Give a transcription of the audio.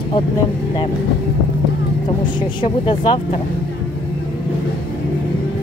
Одним днем. Тому що що буде завтра?